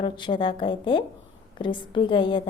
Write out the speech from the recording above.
వచ్చేదాకా అయితే క్రిస్పీగా అయ్యేదాకా.